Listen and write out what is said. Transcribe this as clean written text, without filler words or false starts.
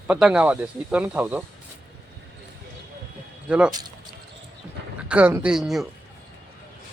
પતંગ આવવા દેશે, એ તો નથી આવતો. ચલો, કન્ટિન્યુ.